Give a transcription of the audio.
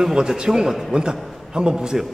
진짜 최고인 것 같아요. 원탑 한번 보세요.